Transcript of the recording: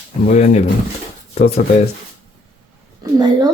Bo ja nie wiem. To co to jest? Melon.